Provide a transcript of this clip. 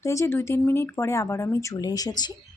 তো এই যে 2-3 মিনিট পরে আবার আমি চলে এসেছি।